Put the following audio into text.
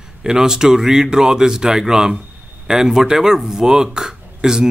to redraw this diagram, and whatever work is